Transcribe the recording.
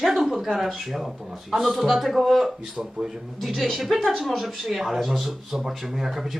Jadą pod garaż. Przyjadą po nas i A no to dlatego I stąd pojedziemy. DJ się pyta, czy może przyjechać. Ale no zobaczymy, jaka będzie.